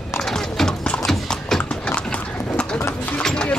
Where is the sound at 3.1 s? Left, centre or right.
Centre.